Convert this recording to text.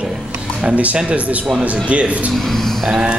And they sent us this one as a gift. And